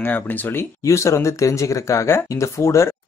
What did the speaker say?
அப்படின்னு சொல்லி யூசர் வந்து தெரிஞ்சுக்கிறதுக்காக இந்த ஃபூடர்.